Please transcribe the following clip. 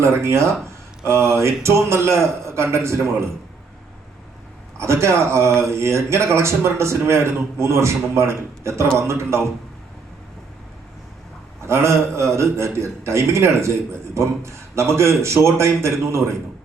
ഇറങ്ങിയ ഏറ്റവും നല്ല കണ്ടന്റ് സിനിമകൾ, അതൊക്കെ എങ്ങനെ കളക്ഷൻ വരേണ്ട സിനിമയായിരുന്നു 3 വർഷം മുമ്പാണെങ്കിൽ എത്ര വന്നിട്ടുണ്ടാവും? അതാണ് അത് ടൈമിങ്ങിനാണ്. ഇപ്പം നമുക്ക് ഷോ ടൈം തരുന്നു എന്ന് പറയുന്നു.